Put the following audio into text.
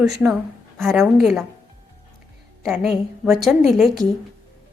कृष्ण भारावून गेला. त्याने वचन दिले की.